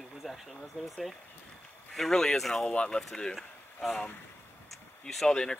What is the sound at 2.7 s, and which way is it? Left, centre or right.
Speech, left.